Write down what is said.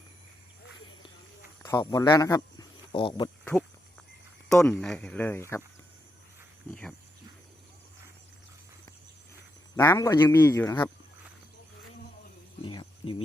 ถอกหมดแล้วนะครับ ออกหมดทุก ต้นเลยครับ นี่ครับ น้ำก็ยังมีอยู่นะครับ นี่ครับยังมี